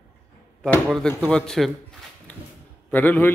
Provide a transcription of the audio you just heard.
তারপরে দেখতে পাচ্ছেন প্যাডেল হুইল।